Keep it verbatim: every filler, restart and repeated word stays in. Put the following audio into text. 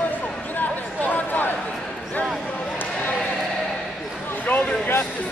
Get out there. Get on top of this. Shoulder Gustafson.